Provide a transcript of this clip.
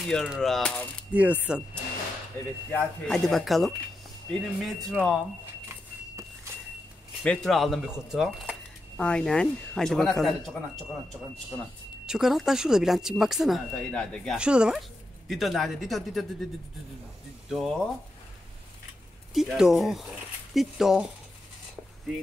Diyorum. Diyorsun. Evet, gel teyze. Hadi bakalım. Benim metrom. Metro aldım bir kutu. Aynen. Hadi bakalım. Çokonat nerede? Çokonat, çokonat, çokonat, çokonat. Çokonatlar şurada Bülent'ciğim, baksana. Nerede? İleride gel. Şurada da var. Dido nerede? Dido, Dido, Dido, Dido, Dido, Dido. Dito. Dito.